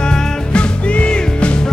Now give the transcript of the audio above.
I can feel.